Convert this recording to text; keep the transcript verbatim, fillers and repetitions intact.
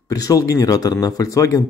Пришел генератор на Volkswagen.